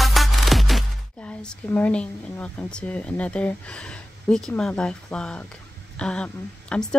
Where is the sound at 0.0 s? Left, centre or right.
Centre.